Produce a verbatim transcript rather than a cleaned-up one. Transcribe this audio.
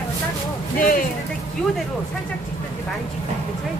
따로 네. 드시는데 기호대로 살짝 찍든지 많이 찍든지 그 차이.